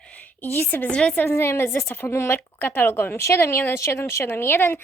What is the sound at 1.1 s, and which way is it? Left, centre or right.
A woman's voice, left.